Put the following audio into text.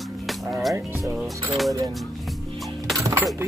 Alright, so let's go ahead and put these.